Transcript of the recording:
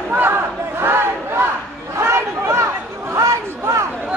Ганьба! Ганьба!